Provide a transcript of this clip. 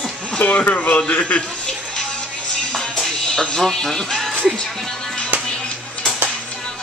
Horrible, dude. I broke it.